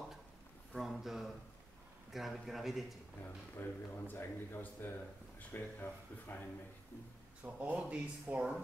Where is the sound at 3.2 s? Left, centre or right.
Left.